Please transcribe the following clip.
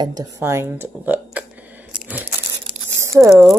and defined look. So